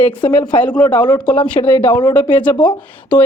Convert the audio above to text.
XML ফাইলগুলো download করলাম সেটা এই ডাউনলোডে পেয়ে যাবো। তো।